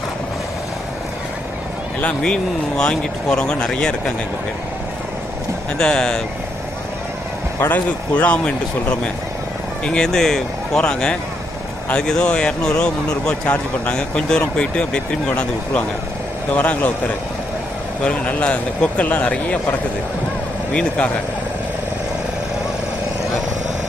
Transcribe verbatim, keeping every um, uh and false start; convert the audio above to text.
எல்லாம் மீன் வாங்கிட்டு போகிறவங்க நிறைய இருக்காங்க இங்கே. அந்த படகு குழாம் என்று சொல்கிறோமே, இங்கேருந்து போகிறாங்க. அதுக்கு ஏதோ இரநூறுவா முந்நூறுரூபா சார்ஜ் பண்ணுறாங்க. கொஞ்சம் தூரம் போயிட்டு அப்படியே திரும்பி கொண்டாந்து விட்ருவாங்க. இந்த வராங்களா ஒருத்தர் பாருங்க, நல்லா அந்த கொக்கெல்லாம் நிறைய பறக்குது மீனுக்காக.